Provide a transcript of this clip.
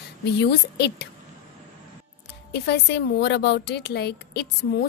We use it. If I say more about it, like it's most